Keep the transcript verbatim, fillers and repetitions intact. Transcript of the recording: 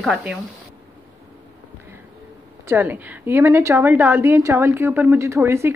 दिखाती हूँ। चलें, ये मैंने चावल डाल दिए। चावल के ऊपर मुझे थोड़ी सी।